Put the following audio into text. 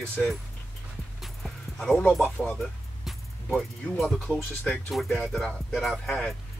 Said, I don't know my father, but you are the closest thing to a dad that I've had.